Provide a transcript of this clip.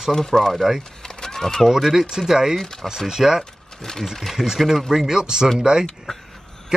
On the Friday. I forwarded it to Dave. I says, yeah, he's going to ring me up Sunday.